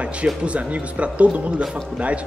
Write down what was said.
Tia, pros amigos, pra todo mundo da faculdade.